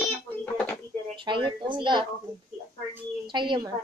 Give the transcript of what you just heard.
Try it only. Try you, ma.